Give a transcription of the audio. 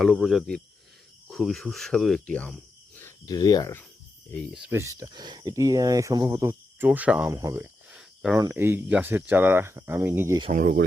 ভালো প্রজাতির খুবই সুস্বাদু একটি আম। এটি রেয়ার এই স্পেসিসটা। এটি সম্ভবত চোষা আম হবে, কারণ এই গাছের চারা আমি নিজেই সংগ্রহ করে।